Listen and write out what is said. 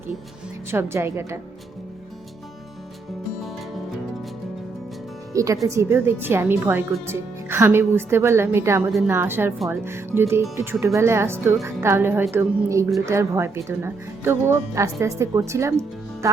কি সব জায়গাটা। এটাতে চেপেও দেখছি আমি ভয় করছে। আমি বুঝতে পারলাম এটা আমাদের না আসার ফল। যদি একটু ছোটোবেলায় আসতো তাহলে হয়তো এইগুলোতে আর ভয় পেত না। তবুও আস্তে আস্তে করছিলাম।